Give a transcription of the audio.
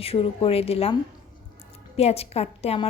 শুরু করে দিলাম। পেঁয়াজ কাটতে আমার।